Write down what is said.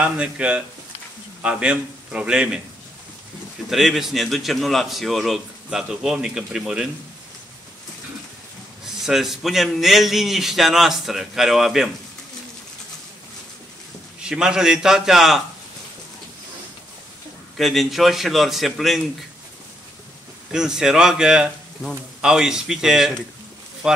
Înseamnă că avem probleme și trebuie să ne ducem nu la psiholog, la duhovnic în primul rând, să spunem neliniștea noastră care o avem. Și majoritatea credincioșilor se plâng când se roagă, au ispite.